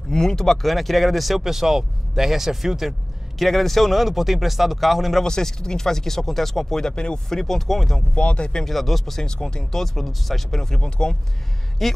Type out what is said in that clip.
Muito bacana. Queria agradecer o pessoal da RS Filter. Queria agradecer o Nando por ter emprestado o carro. Lembrar vocês que tudo que a gente faz aqui só acontece com o apoio da pneufree.com. Então, cupom AUTORPM te dá 12% de desconto em todos os produtos do site da pneufree.com. E